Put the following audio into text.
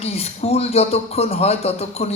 School যতক্ষণ হয় ততক্ষণ।